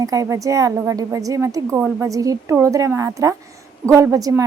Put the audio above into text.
ಬಜ್ಜಿ, ಆಲೂಗಡ್ಡೆ ಬಜ್ಜಿ ಮತ್ತು ಗೋಲ್ ಬಜ್ಜಿ. ಹಿಟ್ಟು ಉಳಿದ್ರೆ ಮಾತ್ರ ಗೋಲ್ ಬಜ್ಜಿ.